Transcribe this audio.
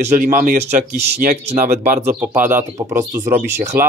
Jeżeli mamy jeszcze jakiś śnieg, czy nawet bardzo popada, to po prostu zrobi się chlap.